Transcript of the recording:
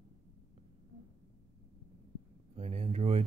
Find Android.